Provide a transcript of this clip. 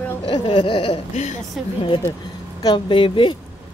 The souvenir. Come, baby.